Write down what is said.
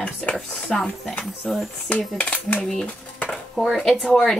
Hamster or something. So let's see if it's maybe Horrid. It's Horrid.